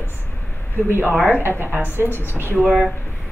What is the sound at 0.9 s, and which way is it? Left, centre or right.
A woman's voice, right.